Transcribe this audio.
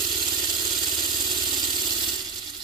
(no speech)